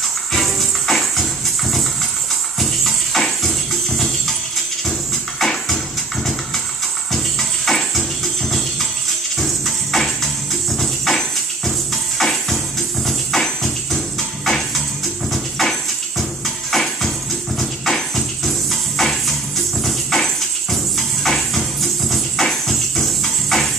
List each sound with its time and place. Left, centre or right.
0.3 s music: centre
5.4 s music: centre
7.1 s music: centre
15.3 s a sound: centre
17.6 s music: centre
19.8 s a sound: centre